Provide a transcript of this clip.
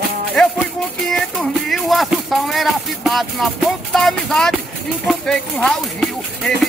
Eu fui com 500 mil, Assunção era a cidade, na ponta da amizade, encontrei com Raul Gil. Ele